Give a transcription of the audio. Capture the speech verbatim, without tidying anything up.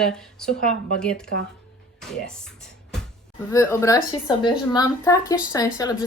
Sucha bagietka jest. Wyobraźcie sobie, że mam takie szczęście, ale.